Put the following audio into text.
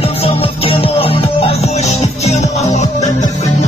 Со мной в кино, а хочешь не в кино.